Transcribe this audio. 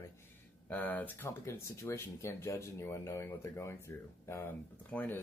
It's a complicated situation. You can't judge anyone knowing what they're going through. But the point is,